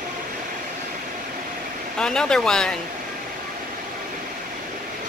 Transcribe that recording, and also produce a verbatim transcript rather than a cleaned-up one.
Another one.